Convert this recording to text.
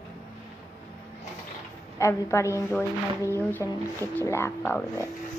Everybody enjoys my videos and gets a laugh out of it.